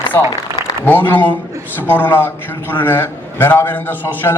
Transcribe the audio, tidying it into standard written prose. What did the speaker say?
Sağ olun. Bodrum'un sporuna, kültürüne, beraberinde sosyal